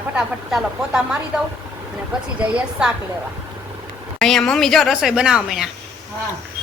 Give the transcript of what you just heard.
ફટાફટ ચાલો પોતા મારી દઉં અને પછી જઈએ શાક લેવા. અહીંયા મમ્મી જો રસોઈ બનાવવા માંડ્યા. હા.